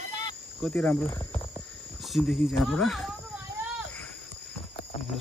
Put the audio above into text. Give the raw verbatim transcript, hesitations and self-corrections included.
कति राम्रो सिन देखिन्छ यहाँबाट।